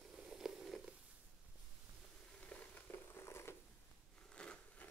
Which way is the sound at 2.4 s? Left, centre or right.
Left.